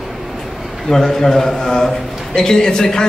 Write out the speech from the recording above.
You wanna, it's a kind